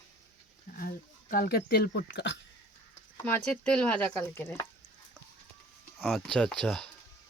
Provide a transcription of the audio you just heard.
আর কালকে তেল পটকা। মাছের তেল ভাজা কালকে। আচ্ছা আচ্ছা।